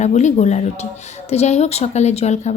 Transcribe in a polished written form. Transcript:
বলি গোলা রুটি। তো যাই হোক, সকালের জলখাবার।